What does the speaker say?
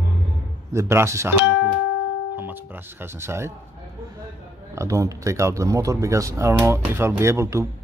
The brushes, I have no clue how much brushes has inside. I don't want to take out the motor because I don't know if I'll be able to.